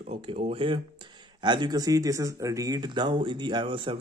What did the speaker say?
Okay, over here, as you can see, this is read now in the iOS.